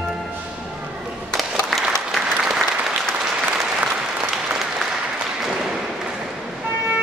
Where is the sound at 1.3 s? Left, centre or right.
Centre.